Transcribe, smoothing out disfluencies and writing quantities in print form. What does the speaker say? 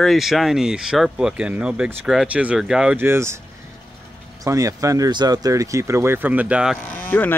Very shiny, sharp looking, no big scratches or gouges. Plenty of fenders out there to keep it away from the dock. Do a